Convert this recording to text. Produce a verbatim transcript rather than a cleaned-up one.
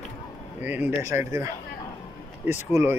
यो India साइडतिर school हो।